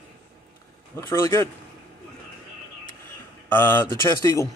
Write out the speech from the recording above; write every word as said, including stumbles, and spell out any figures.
Looks really good. Uh, the Chest Eagle.